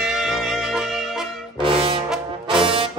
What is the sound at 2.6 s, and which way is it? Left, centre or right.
Music, centre.